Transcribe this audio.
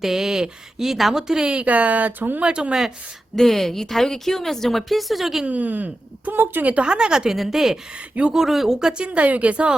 이 나무 트레이가 정말 정말 네, 이 다육이 키우면서 정말 필수적인 품목 중에 또 하나가 되는데 요거를 옷가 찐 다육에서.